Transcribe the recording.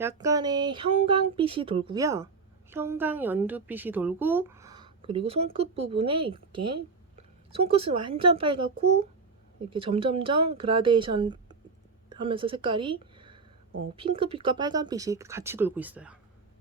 약간의 형광빛이 돌고요. 형광 연두빛이 돌고, 그리고 손끝 부분에 이렇게 손끝은 완전 빨갛고 이렇게 점점점 그라데이션 하면서 색깔이 핑크빛과 빨간빛이 같이 돌고 있어요.